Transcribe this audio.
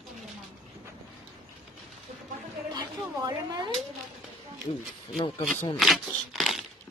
That's a watermelon? Ooh, no, cabezón.